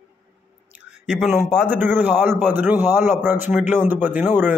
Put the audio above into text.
இப்போ நம்ம பார்த்துட்டு இருக்கிற ஹால் பார்த்துட்டு ஹால் அப்ராக்சிமேட்லி வந்து பார்த்தீங்கன்னா ஒரு